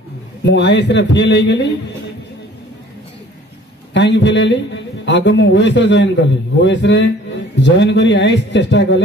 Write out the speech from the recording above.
ମୁଁ ଆଇଏଏସ୍ରେ ଫେଲ୍ ହେଇଗଲି। କାହିଁକି ଫେଲ୍ ହେଲି? ଆଗ ମୁଁ ଓଏସ୍ରେ ଜଏନ୍ କଲି। ଓଏସ୍ରେ ଜଏନ୍ କରି ଆଇଏଏସ୍ ଚେଷ୍ଟା କଲେ।